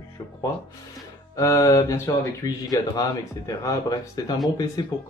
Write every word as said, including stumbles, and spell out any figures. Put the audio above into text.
je crois. Euh, bien sûr avec huit gigas de RAM, et cetera. Bref, c'est un bon P C pour